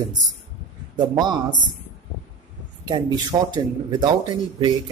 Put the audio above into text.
The mass can be shortened without any break.